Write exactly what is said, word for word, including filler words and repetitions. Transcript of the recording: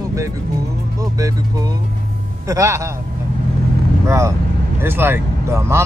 Little baby pool, little baby pool. Bro, it's like the amount.